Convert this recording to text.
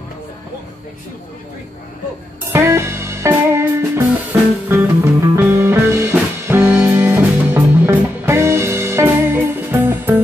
(no speech)